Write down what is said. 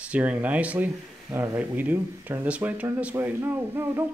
Steering nicely. All right, Weedoo. Turn this way, turn this way. No, no, don't.